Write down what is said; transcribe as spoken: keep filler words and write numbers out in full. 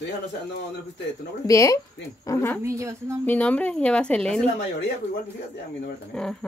¿Tu hija no, no, no le pusiste tu nombre? Bien. Bien. Ajá. También lleva su nombre. Mi nombre lleva Selene. La mayoría, pues igual mis hijas llevan mi nombre también. Ajá.